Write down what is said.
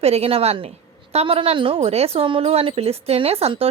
పెరిగినవాణ్ణి. తమరు నన్ను ఒరే సోములు అని పిలిస్తేనే సంతోషం.